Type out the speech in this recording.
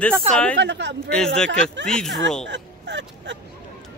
This side is the cathedral.